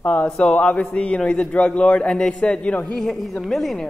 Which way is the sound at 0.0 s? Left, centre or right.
Centre.